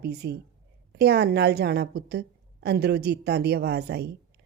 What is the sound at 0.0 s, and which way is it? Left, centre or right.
Speech, right.